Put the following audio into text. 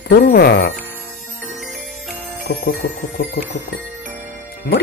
ポロは、ここここここここ。